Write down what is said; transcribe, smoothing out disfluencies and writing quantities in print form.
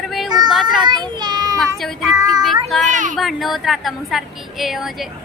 वेळी उभाच राहतो. मागच्या वेळी तर इतकी बेकार आणि भांडणं होत राहता मग सारखी म्हणजे.